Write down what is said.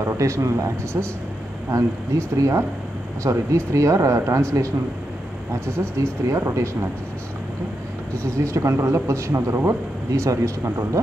Rotational axes, and these three are, sorry, these three are translational axes, these three are rotational axes. Okay, this is used to control the position of the robot, these are used to control the